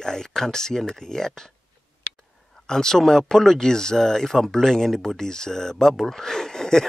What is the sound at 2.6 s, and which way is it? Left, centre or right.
Speech, centre.